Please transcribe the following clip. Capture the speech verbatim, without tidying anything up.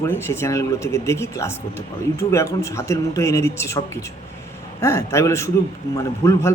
করে সেই চ্যানেলগুলো থেকে দেখে ক্লাস করতে পারো। ইউটিউব এখন হাতের মুঠোয় এনে দিচ্ছে সব কিছু। হ্যাঁ, তাই বলে শুধু মানে ভুলভাল।